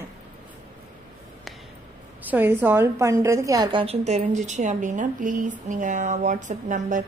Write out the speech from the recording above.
So இது solve பண்ணுறதுக்கு யாருக்காச்சும் தெரிஞ்சிச்சு அப்படின்னா ப்ளீஸ் நீங்கள் வாட்ஸ்அப் நம்பர்.